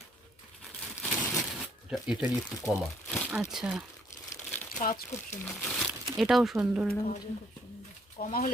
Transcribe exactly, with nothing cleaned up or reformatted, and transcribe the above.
এটা এটারই একটু কমা। আচ্ছা। কাজ খুব সুন্দর। এটাও সুন্দর লাগছে। খুব সুন্দর। কমা হলে।